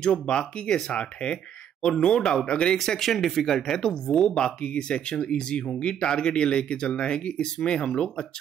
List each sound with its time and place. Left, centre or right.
0.0 s speech: centre
2.8 s speech: centre